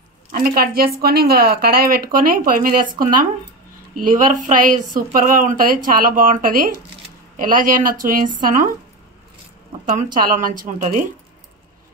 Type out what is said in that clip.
అన్నీ కట్ చేసుకొని ఇంకా కడాయి పెట్టుకొని పొయ్యి మీద వేసుకుందాం. లివర్ ఫ్రై సూపర్గా ఉంటుంది, చాలా బాగుంటుంది. ఎలా చేయనో చూపిస్తాను. మొత్తం చాలా మంచిగా ఉంటుంది.